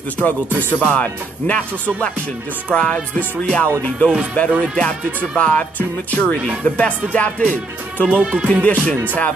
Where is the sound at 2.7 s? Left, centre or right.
Left.